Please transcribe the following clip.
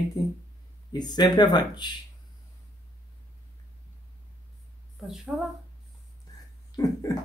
E sempre avante. Pode falar.